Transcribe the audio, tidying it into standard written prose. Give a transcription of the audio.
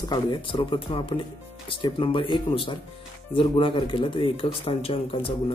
काढूयात. सर्वप्रथम आपण step number 1 नुसार जर गुणाकार केला तर एकक स्थानच्या अंकांचा गुणाकार.